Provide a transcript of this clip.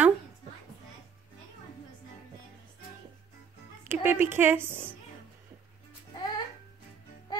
Give baby kiss.